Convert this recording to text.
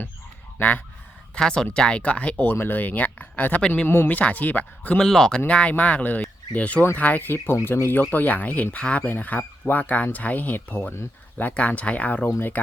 นะ ถ้าสนใจก็ให้โอนมาเลยอย่างเงี้ยถ้าเป็นมุมมิจฉาชีพอ่ะคือมันหลอกกันง่ายมากเลย เดี๋ยวช่วงท้ายคลิปผมจะมียกตัวอย่างให้เห็นภาพเลยนะครับ ว่าการใช้เหตุผลและการใช้อารมณ์ในการ